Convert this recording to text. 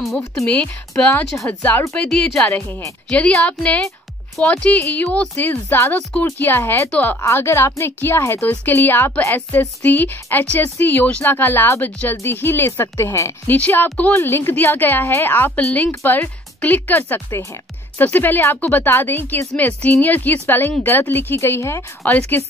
मुफ्त में 5000 रुपए दिए जा रहे हैं। यदि आपने 40 EO से ज्यादा स्कोर किया है तो अगर आपने किया है तो इसके लिए आप SSC HSC योजना का लाभ जल्दी ही ले सकते हैं। नीचे आपको लिंक दिया गया है, आप लिंक पर क्लिक कर सकते हैं। सबसे पहले आपको बता दें कि इसमें सीनियर की स्पेलिंग गलत लिखी गई है और इसके।